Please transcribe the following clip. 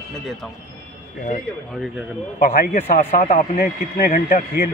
में देता हूँ। आगे क्या करना? पढ़ाई के साथ साथ आपने कितने घंटा खेल?